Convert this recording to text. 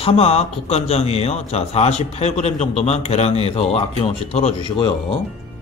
파마 국간장이에요. 자, 48g 정도만 계량해서 아낌없이 털어주시고요.